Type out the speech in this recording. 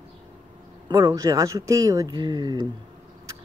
Voilà, j'ai rajouté du...